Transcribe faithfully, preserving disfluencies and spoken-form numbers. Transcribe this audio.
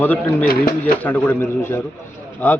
మొదటి నుండి మీరు రివ్యూ చేస్తుంటే కూడా మీరు చూశారు. ఆ.